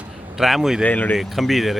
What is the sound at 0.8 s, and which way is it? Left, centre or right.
Speech, centre.